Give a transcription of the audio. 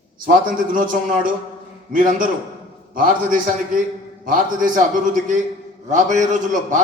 స్వాతంత్ర దినోత్సవం నాడు మీరందరూ భారతదేశానికి, భారతదేశ అభివృద్ధికి రాబోయే రోజుల్లో.